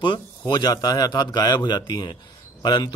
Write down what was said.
हो जाता है, अर्थात गायब हो जाती हैं। परंतु।